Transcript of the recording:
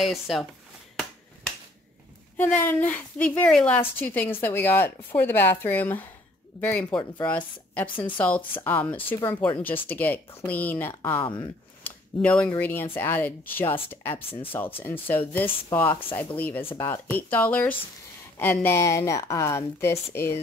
So, and then the very last two things that we got for the bathroom, very important for us, Epsom salts, super important just to get clean, no ingredients added, just Epsom salts. And so this box, I believe, is about $8. And then this is